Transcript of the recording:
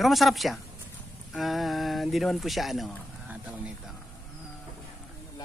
Pero masarap siya. Hindi naman po siya ano, tawag nito.